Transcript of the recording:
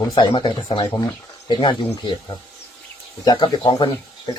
ผมใส่มาตั้งแต่สมัยผมเฮ็ดงานอยู่กรุงเทพครับ รู้จักกับเจ้าของเพิ่นเป็น